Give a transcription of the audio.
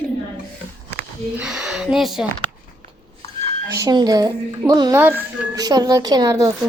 Neyse. Şimdi bunlar şurada kenarda olsun.